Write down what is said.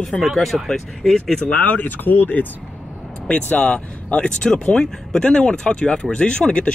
From an aggressive place. It's loud, it's cold, it's to the point, but then they want to talk to you afterwards. They just want to get the